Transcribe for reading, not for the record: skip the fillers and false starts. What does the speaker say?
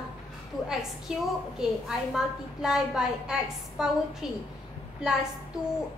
2x cube. Okay, I multiply by x power 3 plus 2.